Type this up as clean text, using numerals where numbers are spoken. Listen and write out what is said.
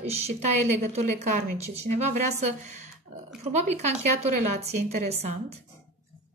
Și taie legăturile karmice. Cineva vrea să... Probabil că a încheiat o relație, interesant.